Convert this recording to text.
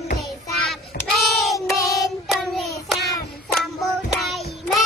លេសាបមេងមេងទន្លេសាបសម្បូរត្រី។